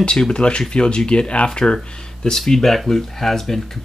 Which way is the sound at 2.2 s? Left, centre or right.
Centre.